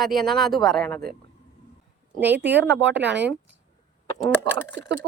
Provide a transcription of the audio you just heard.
മതി എന്നാണ് അത് പറയണത്. നെയ്യ് തീർന്ന ബോട്ടിലാണ്. കുറച്ച് തുപ്പ്.